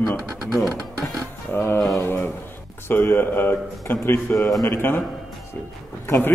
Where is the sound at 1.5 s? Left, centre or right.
Left.